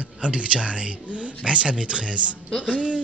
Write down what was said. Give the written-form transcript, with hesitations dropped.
هاوليك جاري مع sa maîtresse.